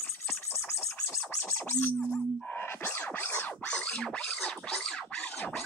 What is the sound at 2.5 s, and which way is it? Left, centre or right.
Music, left.